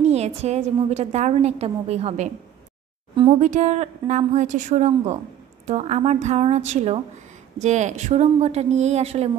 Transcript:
নিয়েছে যে মুভিটা দারুণ একটা মুভি হবে। মুভিটার নাম হয়েছে সুড়ঙ্গ। তো আমার ধারণা ছিল যে সুড়ঙ্গটা নিয়েই আসলে।